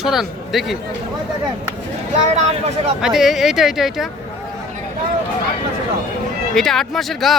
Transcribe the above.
সরান দেখি। আচ্ছা, এইটা এইটা এইটা এটা 8 মাসের গাব।